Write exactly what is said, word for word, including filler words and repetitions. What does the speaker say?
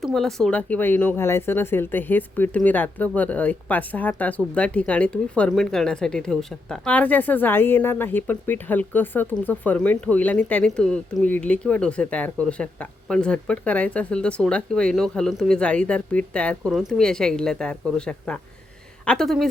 तुम्हाला सोडा किंवा इनो घालायचं नसेल तर हेच पीठ तुम्ही रात्रभर एक पाच सहा तास उबदार ठिकाणी तुम्ही फर्मेंट करण्यासाठी ठेवू शकता. फार जास्त जाळी येणार नाही, पण पीठ हलकंसं तुमचं फर्मेंट होईल आणि त्याने तु तुम्ही इडली किंवा डोसे तयार करू शकता. पण झटपट करायचं असेल तर सोडा किंवा इनो घालून तुम्ही जाळीदार पीठ तयार करून तुम्ही अशा इडल्या तयार करू शकता. आता तुम्ही.